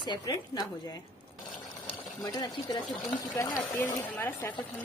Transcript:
Separate ना हो जाए। मटन अच्छी तरह से भून चुका है और तेल भी हमारा सेपरेट होने।